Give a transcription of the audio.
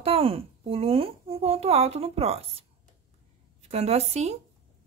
Um, pulo um, um ponto alto no próximo. Ficando assim.